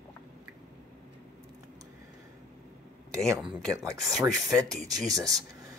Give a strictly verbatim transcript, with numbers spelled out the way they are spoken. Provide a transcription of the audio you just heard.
Damn, I'm getting like three fifty, Jesus.